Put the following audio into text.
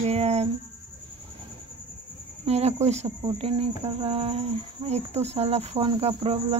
गया है। मेरा कोई सपोर्ट ही नहीं कर रहा है। एक तो साला फ़ोन का प्रॉब्लम।